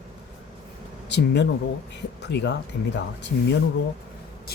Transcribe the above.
진면으로 풀이가 됩니다. 진면으로.